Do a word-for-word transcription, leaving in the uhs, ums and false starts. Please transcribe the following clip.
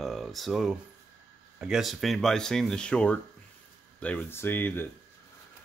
Uh, so I guess if anybody's seen the short, they would see that.